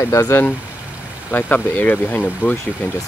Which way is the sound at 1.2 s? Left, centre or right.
Left.